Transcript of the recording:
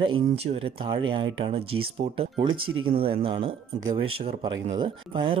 Inch വരെ താഴെയായിട്ടാണ് G spot ഒളിച്ചിരിക്കുന്നത് എന്നാണ് ഗവേഷകർ പറയുന്നത്. പയർ.